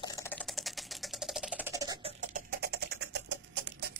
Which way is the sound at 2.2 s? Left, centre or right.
Right.